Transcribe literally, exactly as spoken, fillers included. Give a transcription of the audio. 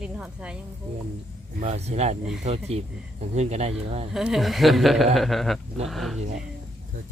ลิ้นฮอดไสยังบ่ เพื่อนบ่าวศิลาดมันโทรจีบกลางคืนก็ได้อยู่แล้วว่า เนาะอยู่แล้ว โทร